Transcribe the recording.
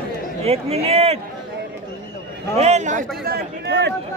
एक मिनिट.